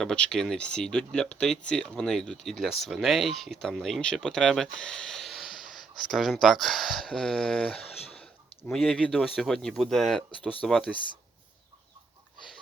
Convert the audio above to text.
Кабачки не всі йдуть для птиці, вони йдуть і для свиней, і там на інші потреби. Скажімо так, моє відео сьогодні буде стосуватись.